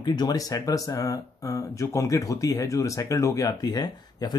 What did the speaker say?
जो हमारी साइड पर जो कंक्रीट होती है, जो रिसाइकल्ड होकर आती है या फिर।